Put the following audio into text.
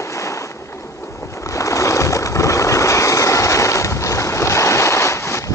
(no speech)